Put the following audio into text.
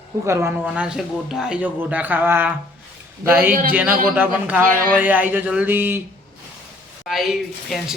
શું કરવાનું? અના છે ગોટા. આવી જાઓ ગોટા ખાવા ગાઈ. જેના ગોટા પણ ખાવા હોય એ આવી જાઓ જલ્દી. ભાઈ, ફેન્સી.